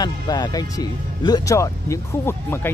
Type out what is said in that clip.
Và các anh chị lựa chọn những khu vực mà các anh.